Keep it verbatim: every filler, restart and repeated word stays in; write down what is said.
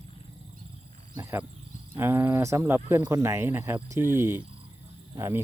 นะครับ สำหรับเพื่อนคนไหนนะครับที่ มี